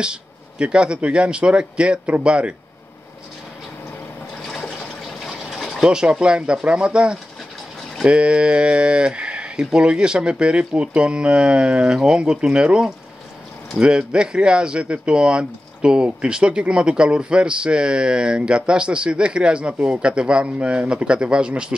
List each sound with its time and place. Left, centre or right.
0.0 s a man's voice: right
5.2 s fill: centre
5.8 s speech: right
13.7 s a man's voice: right